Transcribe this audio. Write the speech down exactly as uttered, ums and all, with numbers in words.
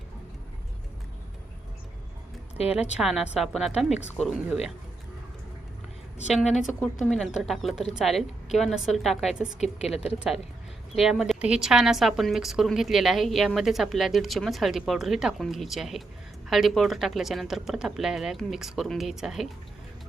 तर याला छान असं आपण आता मिक्स करून घेऊया. शेंगदाण्याचं कूट तुम्ही नंतर टाकलं तरी चालेल किंवा नसल टाकायचं स्किप केलं तरी चालेल. तर यामध्ये तर हे छान असं आपण मिक्स करून घेतलेलं आहे. यामध्येच आपल्याला दीड चमच हळदी पावडरही टाकून घ्यायची आहे. हळदी पावडर टाकल्याच्या नंतर परत आपल्याला याला मिक्स करून घ्यायचं आहे.